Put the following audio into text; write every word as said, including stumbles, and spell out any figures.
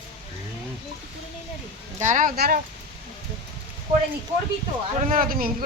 দাঁড়াও দাঁড়াও, করে নি, করবি তো। করে নাও তুমি।